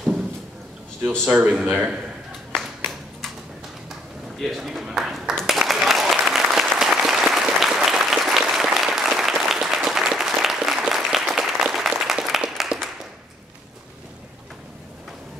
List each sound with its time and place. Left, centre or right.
1.3 s speech: centre
2.5 s clapping: centre
4.4 s applause: centre